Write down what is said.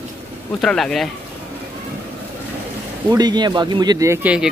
उस तरह लग रहा है। उड़ ही गए हैं बाकी मुझे देख के।